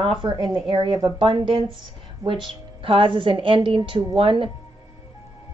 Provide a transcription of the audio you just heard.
Offer in the area of abundance, which causes an ending to one